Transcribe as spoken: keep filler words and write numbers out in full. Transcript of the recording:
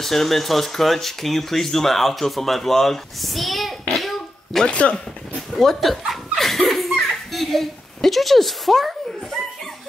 Cinnamon Toast Crunch, can you please do my outro for my vlog? See you. What the? What the? Did you just fart?